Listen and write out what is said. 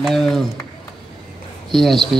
No ESP.